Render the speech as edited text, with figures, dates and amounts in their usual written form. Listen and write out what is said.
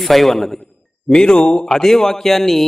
5 అన్నది. మీరు అదే వాక్యాన్ని